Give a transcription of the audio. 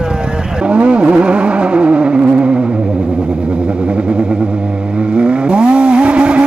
(no speech)